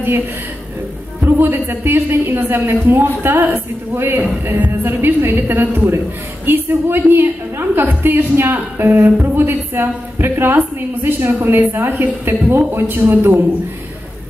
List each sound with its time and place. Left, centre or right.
1.2 s a woman's voice: right